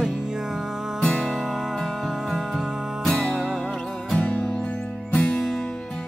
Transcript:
(no speech)